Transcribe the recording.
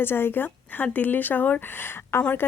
জায়গা। আর দিল্লি শহর আমার কাছে।